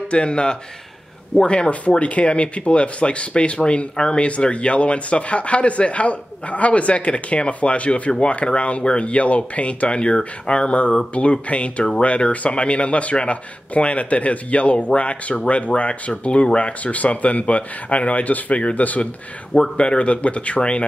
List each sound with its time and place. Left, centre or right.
0.1 s speech: centre
19.5 s speech: centre